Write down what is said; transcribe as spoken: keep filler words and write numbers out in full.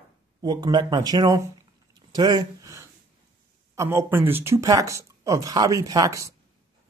Welcome back to my channel. Today, I'm opening these two packs of Hobby Packs.